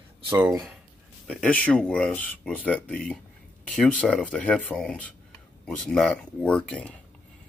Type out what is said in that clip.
So the issue was that the Q side of the headphones was not working.